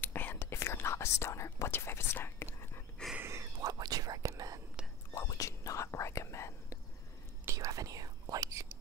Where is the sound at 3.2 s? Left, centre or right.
Right.